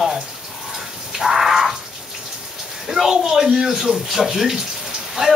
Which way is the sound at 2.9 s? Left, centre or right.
Centre.